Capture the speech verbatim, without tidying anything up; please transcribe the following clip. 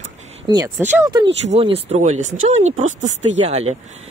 Нет, сначала там ничего не строили, сначала они просто стояли.